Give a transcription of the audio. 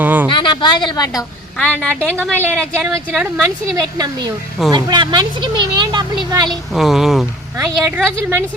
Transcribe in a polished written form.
నానా బాధలు పడ్డాం. నా డెంగ్యూ మలేరియా జ్వరం వచ్చినప్పుడు మనిషిని పెట్టినాం మేము. మరి ఇప్పుడు ఆ మనిషికి మేము ఏం డబ్బులు ఇవ్వాలి? 7 రోజులు మనిషిని.